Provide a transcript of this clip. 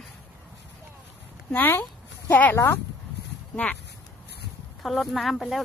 ไหนแฉะเหรอ น่ะ เขารดน้ำไปแล้ว